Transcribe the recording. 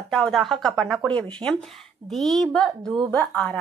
10வதாக பண்ணக்கூடிய விஷயம் தீப தூப ஆராதனை.